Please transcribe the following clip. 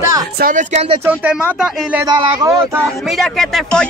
Sabes que Anderson te mata y le da la gota. Mira que te follo.